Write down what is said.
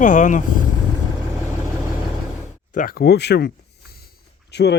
Погано. Так, в общем, вчора.